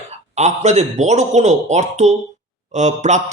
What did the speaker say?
আপনাদের বড় কোনো অর্থ প্রাপ্তি।